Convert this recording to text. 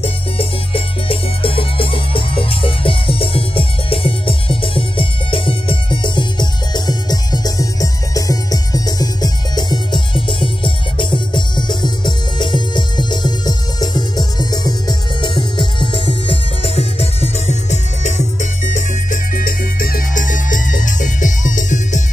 (no speech)